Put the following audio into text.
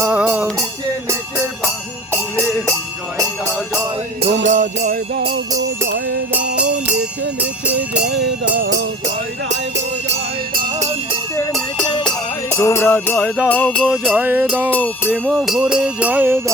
নেচে নেচে বাহু তুলে জয় দাও জয়। তোমরা জয় দাও গো জয় দাও, নেচে নেচে জয় দাও। জয় দাও গো জয় দাও, নেচে নেচে জয়। তোমরা জয় দাও গো জয় দাও, প্রেম ভরে জয় দাও।